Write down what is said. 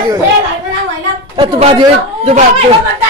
ए, तँ बादी है, तँ बादी।